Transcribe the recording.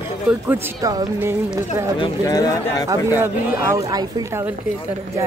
कोई कुछ टॉप नहीं मिल रहा है अभी के लिए। अभी अभी आईफिल टावर के तरफ जा।